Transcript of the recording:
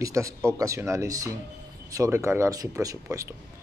Ocasionales sin sobrecargar su presupuesto.